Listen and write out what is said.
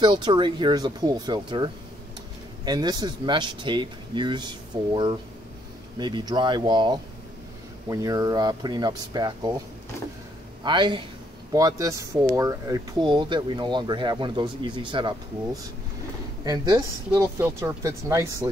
Filter right here is a pool filter, and this is mesh tape used for maybe drywall when you're putting up spackle. I bought this for a pool that we no longer have, one of those easy setup pools, and this little filter fits nicely.